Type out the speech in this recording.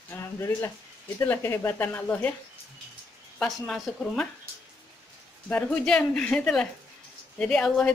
Alhamdulillah, itulah kehebatan Allah ya. Pas masuk rumah baru hujan, itulah. Jadi Allah.